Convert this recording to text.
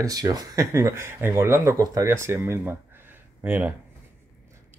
Precio. En Orlando costaría 100 mil más. Mira.